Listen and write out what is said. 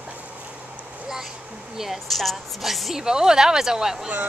Yes, да, спасибо. Oh, that was a wet one.